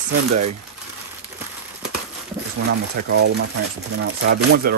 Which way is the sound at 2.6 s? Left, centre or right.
Right.